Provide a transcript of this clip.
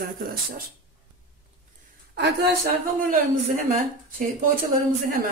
Arkadaşlar. Arkadaşlar hamurlarımızı hemen, poğaçalarımızı hemen.